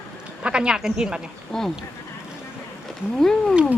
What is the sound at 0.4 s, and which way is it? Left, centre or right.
Speech, centre.